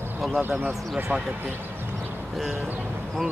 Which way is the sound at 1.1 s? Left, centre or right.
Right.